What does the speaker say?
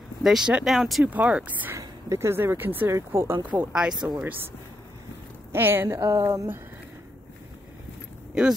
They shut down two parks because they were considered quote unquote eyesores. And it was